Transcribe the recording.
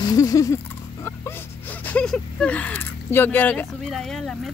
Yo quiero que subir ahí a la meta.